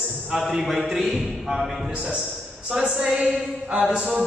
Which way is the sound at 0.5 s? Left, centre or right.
Centre.